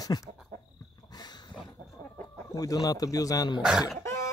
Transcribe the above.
We do not abuse animals here.